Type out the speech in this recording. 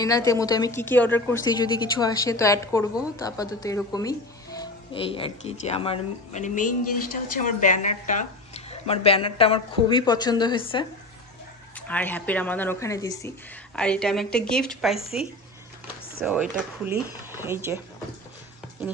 না তেমুতে আমি কী কী অর্ডার করছি, যদি কিছু আসে তো অ্যাড করব। তো আপাতত এরকমই এই আর কি। যে আমার মানে মেইন জিনিসটা হচ্ছে আমার ব্যানারটা। আমার ব্যানারটা আমার খুবই পছন্দ হয়েছে। আর হ্যাপি রামাদান ওখানে দিছি। আর এটা আমি একটা গিফট পাইছি, সো এটা খুলি। এই যে।